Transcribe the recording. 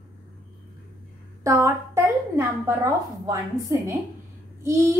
Total number of വൺസിനെ E.